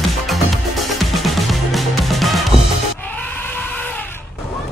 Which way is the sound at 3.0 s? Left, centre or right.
Centre.